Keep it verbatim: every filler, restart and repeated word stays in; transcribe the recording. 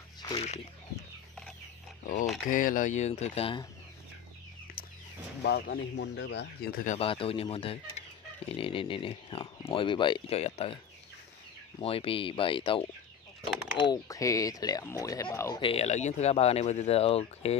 ឈឺតិច។ OK ឥឡូវយើងធ្វើការបើកអានេះមុនទៅបាទយើងធ្វើការបើកតូចនេះមុនទៅនេះនេះនេះនេះមួយ ពីរ បីចុចអត់ទៅមួយ ពីរ បីទៅ។ OK ធ្លាក់មួយហើយបាទ។ OK ឥឡូវយើងធ្វើការបើកអានេះមើលទៅ។ OK។